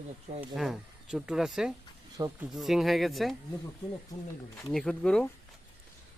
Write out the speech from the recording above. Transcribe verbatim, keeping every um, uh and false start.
হ্যাঁ, চুট্টুর আছে, সব কিছু। সিং হয়ে গেছে। নিখুঁত, কোনো খুন নেই গরু। নিখুঁত গরু।